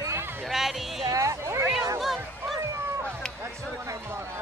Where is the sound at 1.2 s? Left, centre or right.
Right.